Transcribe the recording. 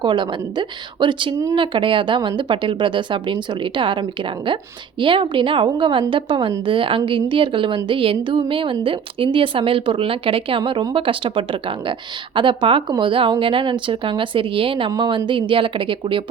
வந்து ஒரு சின்ன கடையாக தான் வந்து பட்டேல் பிரதர்ஸ் அப்படின்னு சொல்லிட்டு ஆரம்பிக்கிறாங்க. ஏன் அப்படின்னா அவங்க வந்தப்போ வந்து அங்கே இந்தியர்கள் வந்து எதுவுமே வந்து இந்திய சமையல் பொருள்லாம் கிடைக்காம ரொம்ப கஷ்டப்பட்டுருக்காங்க. அதை பார்க்கும்போது அவங்க என்ன நினச்சிருக்காங்க, சரி ஏன் நம்ம வந்து இந்தியாவில் கிடைக்கக்கூடிய